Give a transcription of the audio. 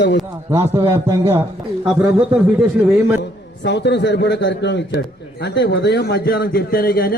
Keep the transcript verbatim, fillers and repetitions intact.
రాష్ట్ర వ్యాప్తంగా ఆ ప్రభుత్వం పిటిషన్ వేయమని సంవత్సరం సరిపడా కార్యక్రమం ఇచ్చాడు. అంటే ఉదయం మధ్యాహ్నం చెప్తేనే కానీ.